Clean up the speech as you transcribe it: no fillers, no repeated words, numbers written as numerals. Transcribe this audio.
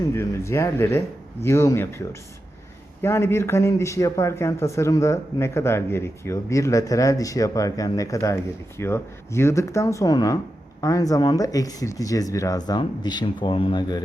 Düşündüğümüz yerlere yığım yapıyoruz. Yani bir kanin dişi yaparken tasarımda ne kadar gerekiyor? Bir lateral dişi yaparken ne kadar gerekiyor? Yığdıktan sonra aynı zamanda eksilteceğiz birazdan dişin formuna göre.